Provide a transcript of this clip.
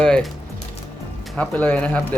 ย ทับไปเลยนะครับ